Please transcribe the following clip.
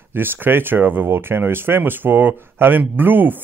This crater of a volcano is famous for having blue